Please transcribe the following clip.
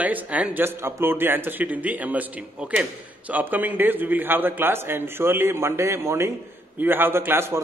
And just upload the answer sheet in the MS Team. Okay, so upcoming days we will have the class, and surely Monday morning we will have the class for